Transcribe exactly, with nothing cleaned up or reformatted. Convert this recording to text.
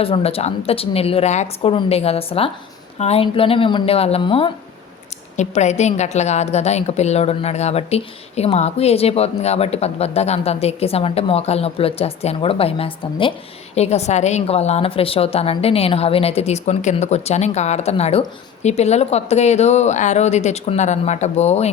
ఉండొచ్చు, అంత చిన్న ఇల్లు, ర్యాక్స్ కూడా ఉండే కదా అసలు. ఆ ఇంట్లోనే మేము ఉండేవాళ్ళము. ఇప్పుడైతే ఇంక అట్లా కాదు కదా, ఇంకా పిల్లోడు ఉన్నాడు కాబట్టి ఇక మాకు ఏజ్ అయిపోతుంది కాబట్టి పెద్ద పెద్దగా అంత అంత ఎక్కేసామంటే మోకాలు నొప్పులు వచ్చేస్తాయి అని కూడా భయమేస్తుంది. ఇక సరే ఇంక వాళ్ళ నాన్న ఫ్రెష్ అవుతానంటే నేను హవీని అయితే తీసుకొని కిందకు వచ్చాను. ఇంకా ఆడుతున్నాడు. ఈ పిల్లలు కొత్తగా ఏదో యారోది తెచ్చుకున్నారనమాట బో.